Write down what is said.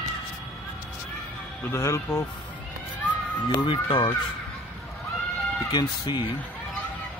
With the help of UV torch, you can see.